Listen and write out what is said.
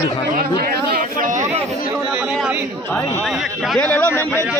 ये ले लो।